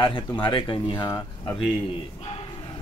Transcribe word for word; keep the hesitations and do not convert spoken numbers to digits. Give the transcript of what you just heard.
है तुम्हारे कहनी है अभी।